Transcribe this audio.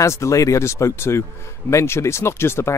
As the lady I just spoke to mentioned, it's not just about